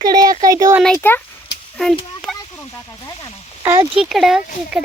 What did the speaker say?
इकडे काही दोन आहे त्या आणि इकडं इकडं.